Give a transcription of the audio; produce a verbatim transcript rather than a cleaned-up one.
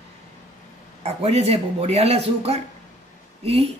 Acuérdense de polvorear el azúcar y